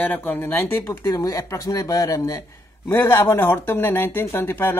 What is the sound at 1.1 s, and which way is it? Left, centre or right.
Speech, left.